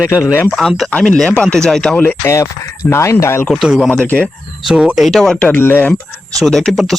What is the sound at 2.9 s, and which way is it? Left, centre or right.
Speech, left.